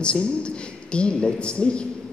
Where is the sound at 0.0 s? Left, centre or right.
Left.